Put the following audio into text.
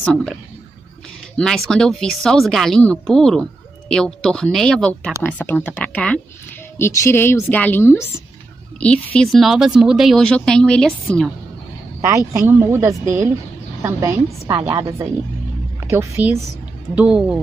Sombra. Mas quando eu vi só os galinhos puro, eu tornei a voltar com essa planta pra cá e tirei os galinhos e fiz novas mudas e hoje eu tenho ele assim, ó. Tá? E tenho mudas dele também espalhadas aí, que eu fiz do